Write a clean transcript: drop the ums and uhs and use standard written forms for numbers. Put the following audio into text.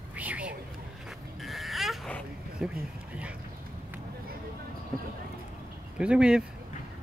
Give us a wave. Give us a wave.